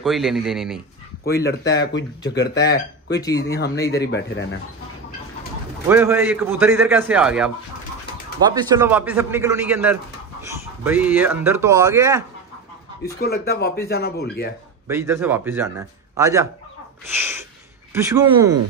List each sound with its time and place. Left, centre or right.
0.0 s a man's voice: centre
1.2 s speech: left
3.2 s speech: centre
3.4 s speech: left
5.9 s a man's voice: centre
13.2 s speech: left
14.9 s speech: centre
17.1 s a sound: centre
17.9 s speech: centre